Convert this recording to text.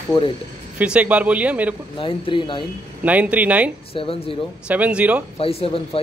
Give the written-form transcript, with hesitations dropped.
48। फिर से एक बार बोलिए मेरे को। 939 939 70 70 575।